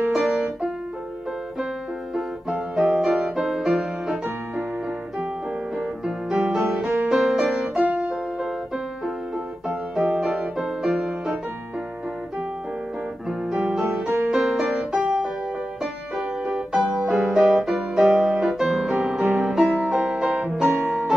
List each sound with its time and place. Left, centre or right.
0.1 s music: centre
2.8 s music: centre
3.1 s music: centre
6.0 s music: centre
7.8 s music: right
8.4 s music: centre
13.3 s music: centre